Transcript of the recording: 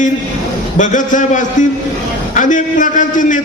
भगत साहेब असतील, अनेक प्रकारचे नेते.